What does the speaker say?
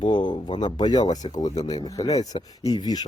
Бо вона боялася, коли до неї нахиляється, і вішала.